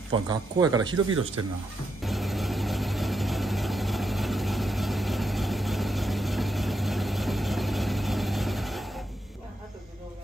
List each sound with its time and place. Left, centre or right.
0.3 s speech: centre
0.9 s speech: right
2.0 s vehicle: centre